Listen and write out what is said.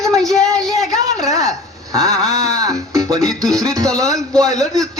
म्हणजे लेगावन र. हा हा, पण ही दुसरी तलंग बॉयलर दिसते.